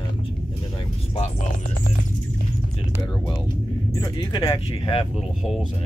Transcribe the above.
And then I spot welded it and then did a better weld. You know, you could actually have little holes in